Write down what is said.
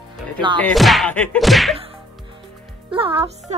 垃圾。垃圾。